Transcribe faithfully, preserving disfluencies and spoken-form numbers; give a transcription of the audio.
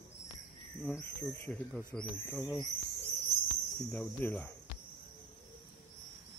No, szczur się chyba zorientował i dał dyla.